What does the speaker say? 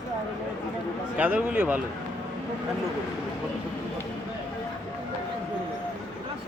গাজরগুলিও ভালো।